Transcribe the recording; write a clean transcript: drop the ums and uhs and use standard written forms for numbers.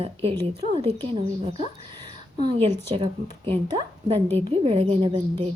ಹೇಳಿದರು. ಅದಕ್ಕೆ ನಾವು ಇವಾಗ ಹೆಲ್ತ್ ಚೆಕಪ್ಗೆ ಅಂತ ಬಂದಿದ್ವಿ, ಬೆಳಗ್ಗೆನೇ ಬಂದಿದ್ವಿ.